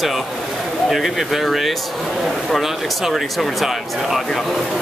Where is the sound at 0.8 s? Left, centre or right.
Centre.